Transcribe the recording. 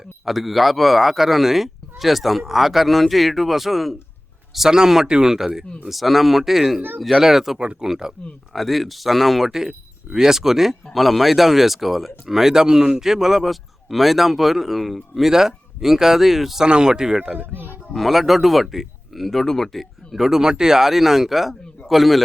అది గాప ఆకారాన్ని చేస్తాం. ఆకారం నుంచి ఇటు బస్సు సన్నం మట్టి ఉంటుంది. సన్నం మట్టి జల్లెడతో పట్టుకుంటాం. అది సన్నం మట్టి వేసుకొని మళ్ళీ మైదాం వేసుకోవాలి. మైదాం నుంచి మళ్ళీ బస్ మైదాం పోయి మీద ఇంకా అది సన్నం మట్టి పెట్టాలి. మళ్ళీ దొడ్డు మట్టి ఆరినాక కొలిమిలో.